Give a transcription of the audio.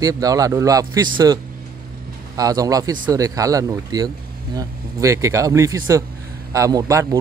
Tiếp đó là đôi loa Fisher. Dòng loa Fisher này khá là nổi tiếng về kể cả âm ly Fisher. Một bát.